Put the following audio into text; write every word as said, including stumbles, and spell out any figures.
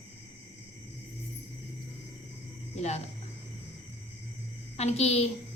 ఇలాగా మనకి.